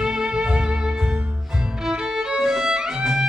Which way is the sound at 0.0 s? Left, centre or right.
Centre.